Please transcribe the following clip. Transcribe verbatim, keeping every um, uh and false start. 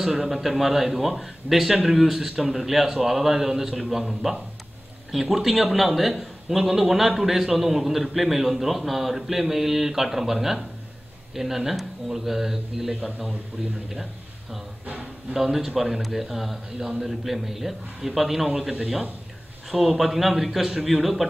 Method மாதிரி தான் இதுவும். Decision review system இருக்கு இல்லையா, ஸோ அதை தான் இதை வந்து சொல்லிவிடுவாங்க நண்பா. நீங்கள் கொடுத்தீங்க அப்படின்னா வந்து உங்களுக்கு வந்து one R two டேஸில் வந்து உங்களுக்கு வந்து ரிப்ளை மெயில் வந்துடும். நான் ரிப்ளை மெயில் காட்டுறேன் பாருங்கள், என்னென்னு உங்களுக்கு இதில் காட்டினா உங்களுக்கு புரியும்னு நினைக்கிறேன். இந்த வந்துச்சு பாருங்கள் எனக்கு. இதை வந்து ரிப்ளை மெயில். இது பார்த்தீங்கன்னா உங்களுக்கே தெரியும். ஸோ பார்த்தீங்கன்னா request reviewed but.